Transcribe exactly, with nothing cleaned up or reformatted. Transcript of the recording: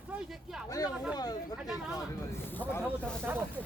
이 새끼야. 올라가서 가잖아. 잡아, 잡아, 잡아, 잡아.